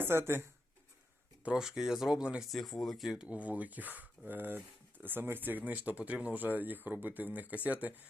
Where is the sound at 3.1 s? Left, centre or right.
Centre.